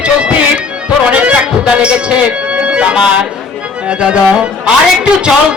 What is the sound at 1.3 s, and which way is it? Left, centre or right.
Speech, right.